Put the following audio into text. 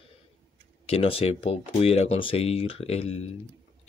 Que no se pudiera conseguir el,